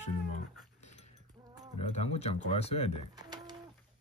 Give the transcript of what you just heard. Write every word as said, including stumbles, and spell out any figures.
するわ。これは団子ちゃんかわいそうやで。